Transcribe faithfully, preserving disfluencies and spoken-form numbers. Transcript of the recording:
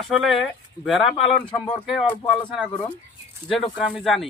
আসলে ভেড়া পালন সম্পর্কে অল্প আলোচনা করুন, যেটুকু আমি জানি।